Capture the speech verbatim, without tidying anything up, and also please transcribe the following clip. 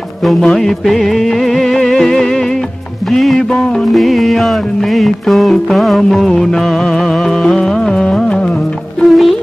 তোমায় পেয়ে জীবনে আর নেই তো কামনা। তুমি।